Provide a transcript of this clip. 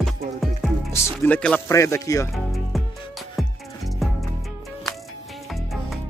Subindo aquela preda aqui, ó.